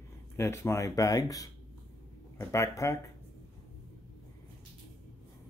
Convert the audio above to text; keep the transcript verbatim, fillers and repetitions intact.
That's my bags, my backpack.